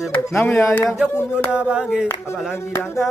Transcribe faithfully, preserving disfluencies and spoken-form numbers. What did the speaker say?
Namuyaya. Nje kuno n'abange abalangira.